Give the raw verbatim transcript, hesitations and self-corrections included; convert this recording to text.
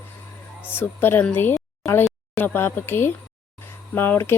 Super అంది. చాలా మా పాపకి మామిడికాయ.